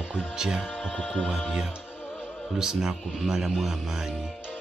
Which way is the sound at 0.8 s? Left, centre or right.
Left.